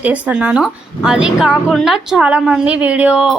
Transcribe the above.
తీస్తున్నాను. అది కాకుండా చాలామంది వీడియో.